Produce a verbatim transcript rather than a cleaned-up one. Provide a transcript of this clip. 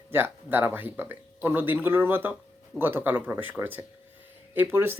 যা ধারাবাহিকভাবে অন্য দিনগুলোর মতো গতকালও প্রবেশ করেছে। এই পরিস্থিতি।